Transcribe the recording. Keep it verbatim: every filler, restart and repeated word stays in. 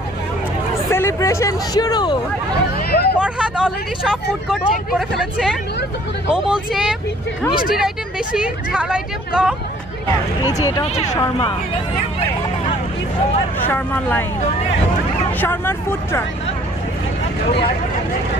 Celebration শুরু। Farhad already সব food court check করে ফেলেছে। ও বলছে মিষ্টির আইটেম বেশি, ঝাল আইটেম কম। এই যে এটা হচ্ছে শর্মা, শর্মা লাইন, শর্মার ফুড ট্রাক।